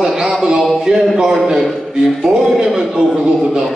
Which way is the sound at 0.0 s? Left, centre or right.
Centre.